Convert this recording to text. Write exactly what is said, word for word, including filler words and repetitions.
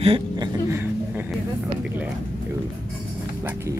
ติดแล้วอยู่ Lagi.